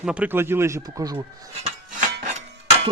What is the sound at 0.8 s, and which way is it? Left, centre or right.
Speech, right.